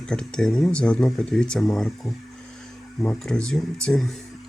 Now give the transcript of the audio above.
Картину. Ну, заодно подивіться марку в макрозйомці.